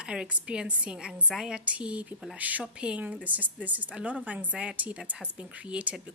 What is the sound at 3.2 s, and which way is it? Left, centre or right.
A woman's voice, right.